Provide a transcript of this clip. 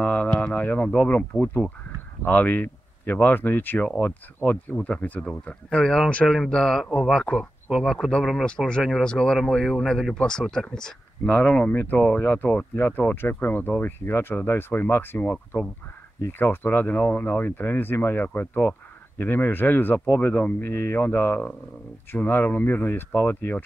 Na jednom dobrom putu, ali je važno ići od utakmice do utakmice. Evo, ja vam želim da u ovako dobrom raspoloženju razgovaramo i u nedelju posle utakmice. Naravno, ja to očekujem od ovih igrača da daju svoj maksimum ako to i kao što rade na ovim treninzima i ako je to i da imaju želju za pobedom i onda ću naravno mirno i spavati i.